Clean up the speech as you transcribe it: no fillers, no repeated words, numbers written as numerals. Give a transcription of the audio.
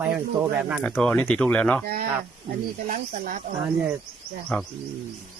มันโตแบบนั้น ตัวนี้ติดลูกแล้วเนาะ จ้า ครับ อันนี้กำลังสลัดออก อันนี้ ครับ อืม